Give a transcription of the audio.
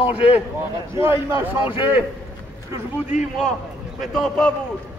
Changé. Moi, il m'a changé. Ce que je vous dis, moi, je prétends pas vous.